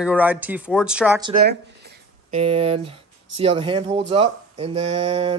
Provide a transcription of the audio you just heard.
Go ride T Ford's track today and see how the hand holds up, and then